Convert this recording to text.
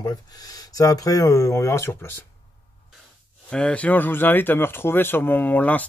Bref, ça après, on verra sur place. Sinon, je vous invite à me retrouver sur mon